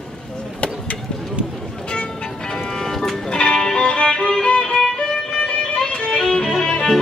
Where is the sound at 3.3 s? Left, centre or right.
Left.